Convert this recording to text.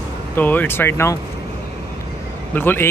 तो it's right now बिल्कुल।